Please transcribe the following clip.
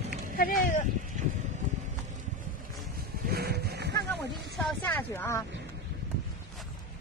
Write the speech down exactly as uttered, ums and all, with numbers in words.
它这个，看看我这一锹下去啊。